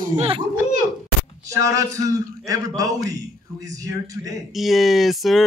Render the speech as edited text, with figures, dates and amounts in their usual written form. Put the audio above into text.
Shout out to everybody who is here today. Yes, sir.